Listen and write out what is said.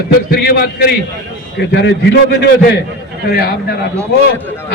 અધ્યક્ષશ્રીએ વાત કરી કે જ્યારે જિલ્લો બન્યો છે ત્યારે આવનારા લોકો.